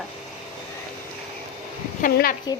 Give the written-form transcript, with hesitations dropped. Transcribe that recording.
สำหรับคลิป